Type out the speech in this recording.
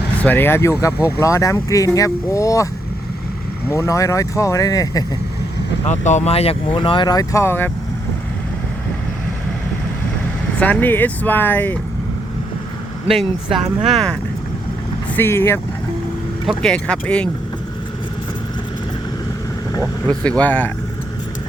สวัสดีครับอยู่กับหกล้อดำกรีนครับ โอ้ หมูน้อยร้อยท่อได้เนี่ย เอาต่อมาจากหมูน้อยร้อยท่อครับ ซันนี่ SY 135 C ครับ เถ้าแก่ขับเอง โอ้รู้สึกว่า